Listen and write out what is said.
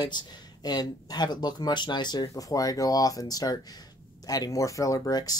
And have it look much nicer before I go off and start adding more filler bricks.